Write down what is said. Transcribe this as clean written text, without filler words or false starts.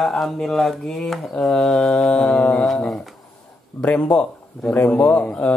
Ambil lagi Brembo.